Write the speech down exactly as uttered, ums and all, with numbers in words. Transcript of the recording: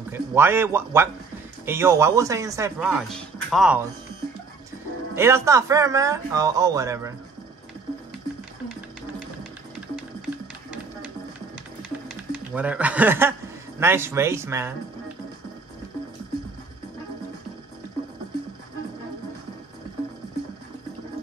Okay, why, what, what? Hey, yo, why was I inside Raj? Pause. Hey, that's not fair, man. Oh, oh, whatever. Whatever. Nice race, man.